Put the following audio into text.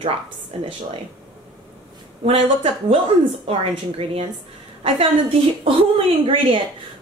Drops initially. When I looked up Wilton's orange ingredients, I found that the only ingredient